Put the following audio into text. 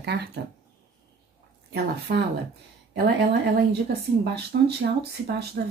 Carta, ela fala, ela indica assim bastante altos e baixos da